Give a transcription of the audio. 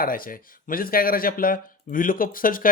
काढायचे आहे. म्हणजेच काय करायचे, आपला व्हीलुकअप सर्च.